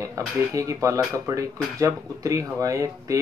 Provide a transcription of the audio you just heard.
अब देखिए कि पाला कब पड़ेगी। जब उत्तरी हवाएं